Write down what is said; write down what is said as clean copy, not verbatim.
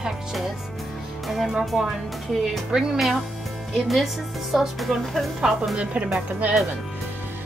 Packages, and then we're going to bring them out. And this is the sauce we're going to put on top of them and then put them back in the oven.